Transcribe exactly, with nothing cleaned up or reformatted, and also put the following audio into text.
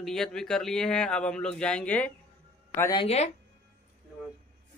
नियत भी कर लिए हैं। अब हम लोग जाएंगे, कहाँ जाएंगे?